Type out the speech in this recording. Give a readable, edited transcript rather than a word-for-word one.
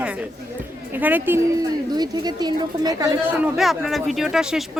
এখানে 2 থেকে 3 রকমের কালেকশন হবে। আপনারা ভিডিওটা শেষ।